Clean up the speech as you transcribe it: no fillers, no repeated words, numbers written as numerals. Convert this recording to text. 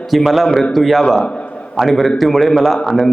की मला मृत्यू यावा आणि मृत्यूमुळे मला आनंद.